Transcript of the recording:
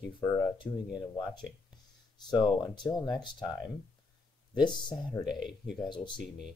You for tuning in and watching. So until next time, this Saturday, you guys will see me.